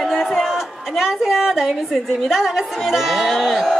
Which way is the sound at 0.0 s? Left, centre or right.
Centre.